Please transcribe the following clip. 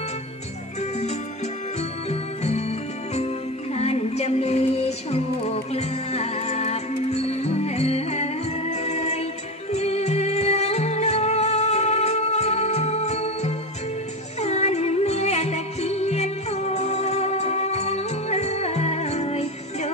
ท่านจะมีโชคลาภ เอ่ยเนืองนอง ท่านแม่ตะเคียนทองเอ่ย